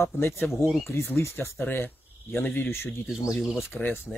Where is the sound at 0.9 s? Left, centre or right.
Left.